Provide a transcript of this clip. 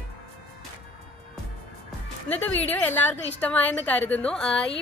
ഇന്നത്തെ വീഡിയോ എല്ലാവർക്കും ഇഷ്ടമായെന്ന് കരുതുന്നു. ഈ